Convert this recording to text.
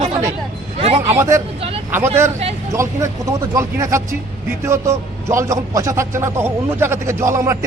নেই। এবং আমাদের জল কিনে, প্রথমত জল কিনে খাচ্ছি, দ্বিতীয়ত জল যখন পয়সা থাকছে না তখন অন্য জায়গা থেকে জল আমরা।